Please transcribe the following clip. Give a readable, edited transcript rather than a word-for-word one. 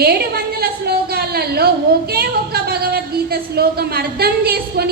700 శ్లోకాలలో ఒకే ఒక్క భగవద్గీత శ్లోకం అర్థం చేసుకొని.